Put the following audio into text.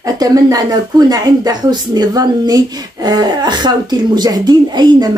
أتمنى أن أكون عند حسن ظن أخوتي المجاهدين أينما.